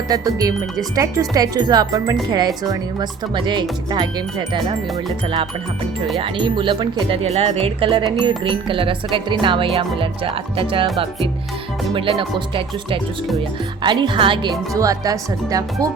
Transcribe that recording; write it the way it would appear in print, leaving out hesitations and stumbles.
होता तो गेम म्हणजे स्टॅच्यू. स्टॅच्यू जो आपण पण खेळायचो आणि मस्त मजा यायची. तर हा गेम खेळताना मी म्हटलं, चला आपण हा पण खेळूया. आणि ही मुलं पण खेळतात. याला रेड कलर आणि ग्रीन कलर असं काहीतरी नाव आहे या मुलांच्या आत्ताच्या बाबतीत. मी म्हटलं, नको, स्टॅच्यू स्टॅच्यूच खेळूया. आणि हा गेम जो आता सध्या खूप